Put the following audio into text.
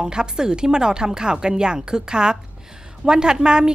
องทัพสื่อที่มารอทำข่าวกันอย่างคึกคัก วันถัดมามี